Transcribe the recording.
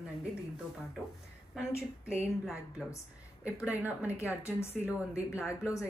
అండి. దీంతో పాటు మంచి plain black blouse. ఎప్పుడైనా మనకి అర్జెన్సీలో ఉంది బ్లాక్ బ్లౌజ్.